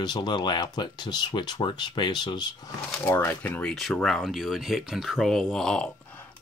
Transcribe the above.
There's a little applet to switch workspaces, or I can reach around you and hit Control Alt.